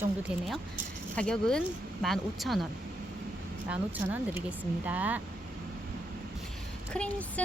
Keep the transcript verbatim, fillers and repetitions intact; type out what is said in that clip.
정도 되네요. 가격은 만 오천 원, 만 오천 원 드리겠습니다. 크림슨.